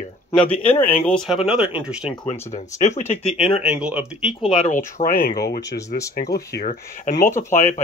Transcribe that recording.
Now, the inner angles have another interesting coincidence. If we take the inner angle of the equilateral triangle, which is this angle here, and multiply it by